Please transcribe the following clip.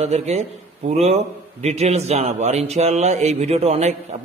আপনাদেরকে পুরো ডিটেলস জানাবো। আর ইনশাআল্লাহ এই ভিডিওটা অনেক।